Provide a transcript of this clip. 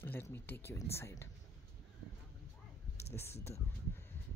Let me take you inside. This is the